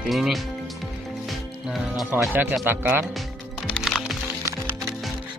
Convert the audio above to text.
Ini nih. Nah, langsung aja kita takar.